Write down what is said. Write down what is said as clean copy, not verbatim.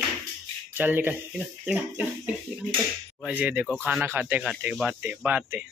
चल निकल निकल निकल निकल निकल। ये देखो खाना खाते खाते बातें बातें।